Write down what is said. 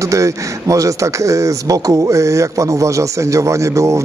Tutaj może tak z boku, jak pan uważa, sędziowanie było w